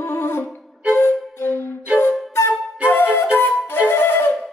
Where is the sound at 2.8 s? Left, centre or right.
Left.